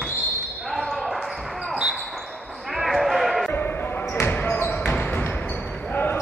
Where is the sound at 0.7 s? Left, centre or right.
Centre.